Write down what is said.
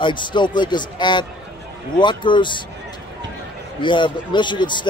I still think, is at Rutgers. We have Michigan State.